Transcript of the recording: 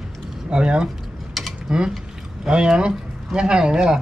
เอายัง หืม เอายัง อย่าให้ไหมล่ะ